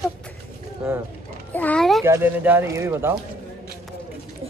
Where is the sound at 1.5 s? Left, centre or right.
Centre.